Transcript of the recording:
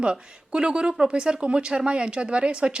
कुलगुरू प्रोफेसर कुमुद शर्मा यांच्याद्वारे स्वच्छ.